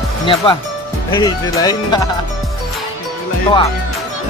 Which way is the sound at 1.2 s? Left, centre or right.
Centre.